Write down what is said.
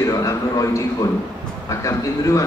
Am yr oedi hwn, ac am unrhyw.